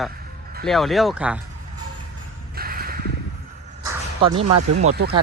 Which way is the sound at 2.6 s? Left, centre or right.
Right.